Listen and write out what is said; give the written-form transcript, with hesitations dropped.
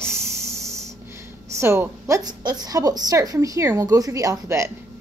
S. So let's how about start from here and we'll go through the alphabet.